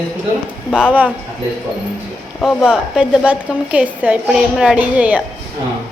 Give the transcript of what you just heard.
బావా. అట్లా వేసుకోవాలి మంచిగా. ఓ బా, పెద్ద బతుకమ్మకి వేస్తా, ఇప్పుడు ఏం రెడీ చేయ.